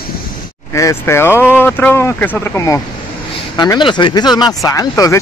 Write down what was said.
Este otro, que es otro como también de los edificios más altos. De